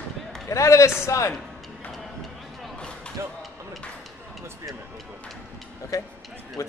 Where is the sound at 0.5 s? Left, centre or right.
Left.